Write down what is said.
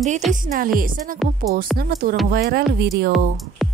Hindi ito isinali sa nagpo-post ng naturang viral video.